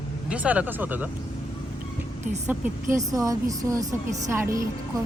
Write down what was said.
दिसायला कसं होतं ग? ते सफेद केस बिस, सफेद साडी, इतकं.